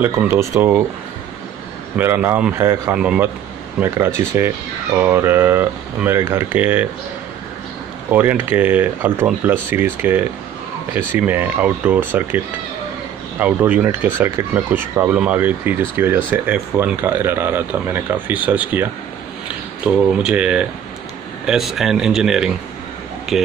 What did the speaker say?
वालेकुम दोस्तों, मेरा नाम है खान मोहम्मद, मैं कराची से और मेरे घर के ओरिएंट के Ultron plus series के एसी में आउटडोर यूनिट के सर्किट में कुछ प्रॉब्लम आ गई थी, जिसकी वजह से F1 का एरर आ रहा था। मैंने काफ़ी सर्च किया तो मुझे SN engineering के।